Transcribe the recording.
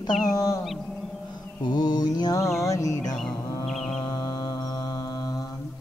ഊഞ്ഞാലിടാം.